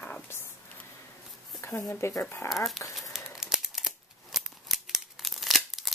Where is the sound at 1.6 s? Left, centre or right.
Left.